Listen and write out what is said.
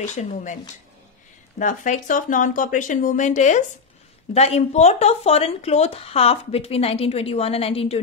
Movement. The effects of non-cooperation movement is the import of foreign cloth halved between 1921 and 1924.